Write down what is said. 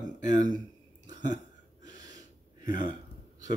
And yeah, so.